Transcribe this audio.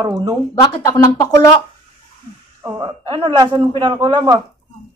Marunong. Bakit ako nagpakulo? Oh, ano lasa nung pinakula mo?